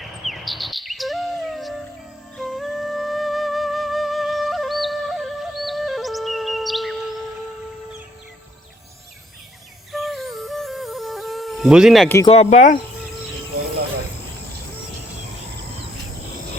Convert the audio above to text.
বুঝি না কি কো আব্বা?